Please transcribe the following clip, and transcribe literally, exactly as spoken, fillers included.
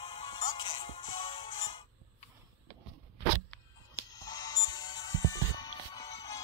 Okay.